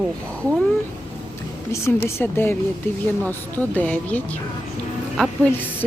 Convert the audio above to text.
Горохом 89,99. Апельсин.